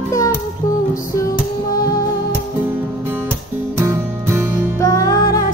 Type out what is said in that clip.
Ng puso mo para.